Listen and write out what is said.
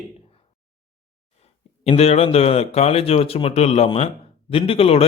இந்த இடம் இந்த காலேஜை வச்சு மட்டும் இல்லாமல் திண்டுக்கலோட